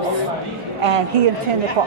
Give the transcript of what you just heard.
And he intended for